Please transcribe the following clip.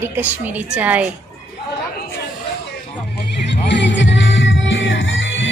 Kashmiri चाय।